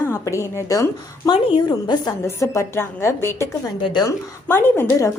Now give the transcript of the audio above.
அப்படின்னதும் மணியும் ரொம்ப சந்தோஷப்படுறாங்க. வீட்டுக்கு வந்ததும் மணி வந்து ரகு.